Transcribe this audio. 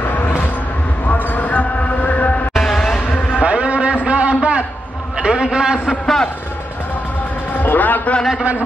Ayo race keempat di kelas sport. Waktu Anda cuma.